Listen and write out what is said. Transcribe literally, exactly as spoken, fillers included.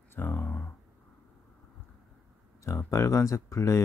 자, 자, 빨간색 플레이어.